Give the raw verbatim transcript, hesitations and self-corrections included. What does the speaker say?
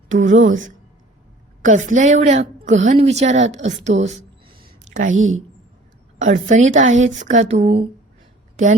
तू रोज कसल्या एवढ्या गहन विचारात असतोस? काही अडचणीत आहेस का तू? त्याने.